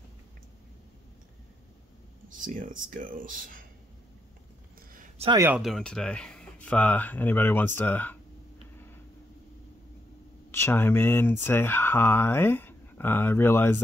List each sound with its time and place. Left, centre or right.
2.2 s speech: right
4.9 s a sound: right
5.3 s speech: centre
10.5 s speech: centre